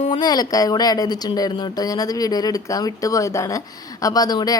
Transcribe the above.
3 ഏലക്കായ കൂടെ ആഡ് ചെയ്തിട്ടുണ്ടായിരുന്നു കേട്ടോ. ഞാനത് വീഡിയോയിൽ എടുക്കാൻ വിട്ടുപോയതാണ്. അപ്പോൾ അതും കൂടെ.